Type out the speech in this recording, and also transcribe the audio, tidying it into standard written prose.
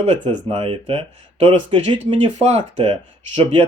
Ви це знаєте, то розкажіть мені факти, щоб я